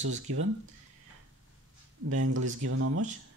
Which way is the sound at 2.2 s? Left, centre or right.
Right.